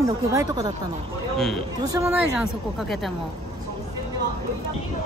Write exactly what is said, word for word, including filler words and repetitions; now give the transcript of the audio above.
ろくばいとかだったの。うん。どうしようもないじゃん、そこかけても。